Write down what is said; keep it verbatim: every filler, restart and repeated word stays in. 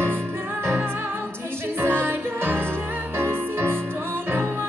Now, deep inside has never seen. Don't know.